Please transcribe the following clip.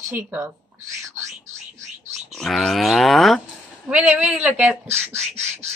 Chicos. Ah. Miren, miren lo que es.